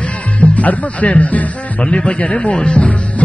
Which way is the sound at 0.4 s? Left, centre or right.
Left.